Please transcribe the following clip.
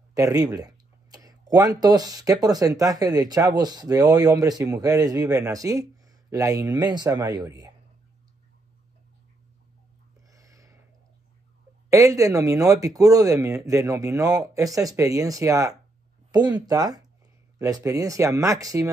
Terrible. ¿Qué porcentaje de chavos de hoy, hombres y mujeres, viven así? La inmensa mayoría. Él denominó, Epicuro denominó esta experiencia punta, la experiencia máxima.